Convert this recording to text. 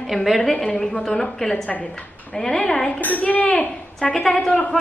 En verde, en el mismo tono que la chaqueta. Marianela, es que tú tienes chaquetas de todos los colores.